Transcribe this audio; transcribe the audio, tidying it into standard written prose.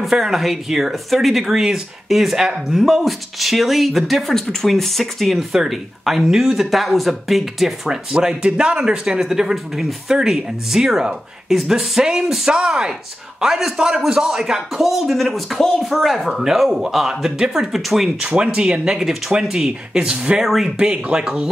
Fahrenheit here, 30 degrees is at most chilly. The difference between 60 and 30, I knew that that was a big difference. What I did not understand is the difference between 30 and 0 is the same size. I just thought it was all, it got cold and then it was cold forever. No, the difference between 20 and negative 20 is very big, like